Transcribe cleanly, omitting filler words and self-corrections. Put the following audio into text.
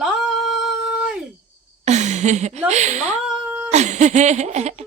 Loi. Loi.